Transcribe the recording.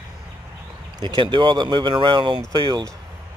You can't do all that moving around on the field.